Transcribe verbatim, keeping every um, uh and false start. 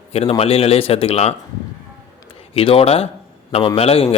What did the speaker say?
இருந்த மல்லி இலையே சேர்த்துக்கலாம். இதோட நம்ம மிளகுங்க.